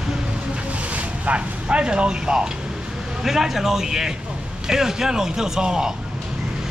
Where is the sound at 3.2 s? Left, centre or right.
Centre.